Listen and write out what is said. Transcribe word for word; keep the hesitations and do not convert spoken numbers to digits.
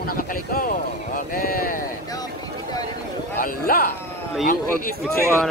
Mga kaliko. Okay. Ala. Layo og likuan.